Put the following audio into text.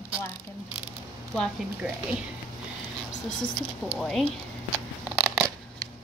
Black and gray. So this is the boy.